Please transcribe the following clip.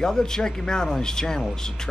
Y'all go check him out on his channel. It's a